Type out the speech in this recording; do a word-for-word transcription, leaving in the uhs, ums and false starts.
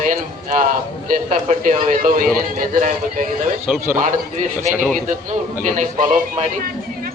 ಏನ್ ಜ್ಯೇಷ್ಠ ಪಟ್ಟಿ ಅವು ಎಲ್ಲವೂ ಏನೇನ್ ಮೇಜರ್ ಆಗ್ಬೇಕಾಗಿದ್ದಾವೆ ಸ್ವಲ್ಪ ಸರ್. ಮಾಡಿಸ್ತೀವಿ. ರಿಮೈನಿಂಗ್ ಇದ್ದದ್ನು ರುಟೀನ್ ಆಗಿ ಫಾಲೋ ಅಪ್ ಮಾಡಿ.